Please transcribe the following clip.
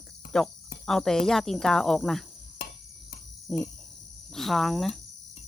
จกเอาแต่หญ้าตีนกาออกนะ นี่ ทางนะ